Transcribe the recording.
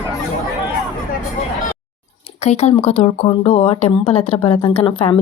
ಕೈಕಾಲು ಮುಖ ತೊಳ್ಕೊಂಡು ಟೆಂಪಲ್ ಹತ್ರ ಬರೋ ತನಕ ನಮ್ಮ ಫ್ಯಾಮಿಲಿ.